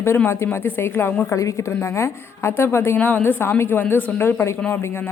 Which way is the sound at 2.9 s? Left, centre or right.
Left.